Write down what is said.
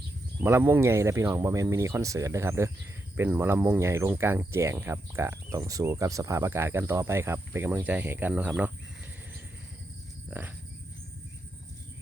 หมอลำวงใหญ่นะพี่น้องบ่แม่นมินิคอนเสิร์ตนะครับเด้อเป็นหมอลำวงใหญ่ลงกลางแจ้งครับก็ต้องสู้กับสภาพอากาศกันต่อไปครับ เป็นกำลังใจให้กันเนาะครับเนาะ